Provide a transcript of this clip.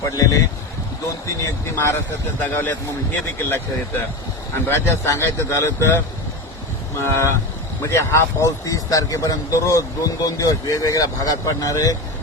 पडलेले 2-3 व्यक्ती महाराष्ट्रातले दगावल्यात म्हणून हे देखील लक्षात येतं. आणि राज्यात सांगायचं झालं तर म्हणजे हा पाऊस 30 तारखेपर्यंत दररोज 2-2 दिवस वेगवेगळ्या भागात पडणार आहे.